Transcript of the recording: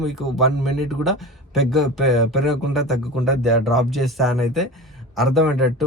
మీకు 1 మినిట్ కూడా పెరగకుండా తగ్గకుండా డ్రాప్ చేస్తా అని అయితే అర్థమయ్యేటట్టు.